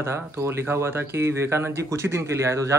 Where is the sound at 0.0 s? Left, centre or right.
Centre.